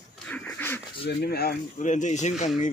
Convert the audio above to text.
ꯇꯨꯔꯦꯟꯗꯤ ꯃꯌꯥꯝ, ꯇꯨꯔꯦꯟꯁꯦ ꯏꯁꯤꯡ ꯀꯪꯉꯤ꯫